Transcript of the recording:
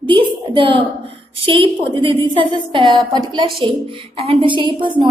This has a particular shape, and the shape is known